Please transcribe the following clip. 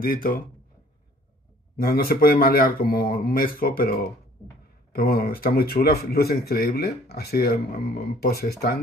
No se puede malear como un Mezco, pero bueno, está muy chula, luce increíble, así en pose stand.